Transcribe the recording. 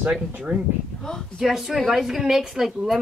Second drink. Dude, I swear to God, he's going to make lemon.